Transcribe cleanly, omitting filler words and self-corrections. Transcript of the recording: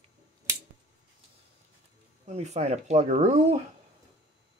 Let me find a pluggeroo.